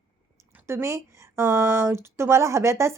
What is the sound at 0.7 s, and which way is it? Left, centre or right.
A woman's voice, right.